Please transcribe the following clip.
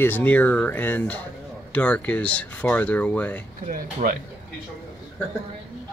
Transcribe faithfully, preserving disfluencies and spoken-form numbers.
Is nearer and dark is farther away. Correct. Right.